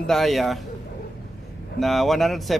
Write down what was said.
Daya na 107.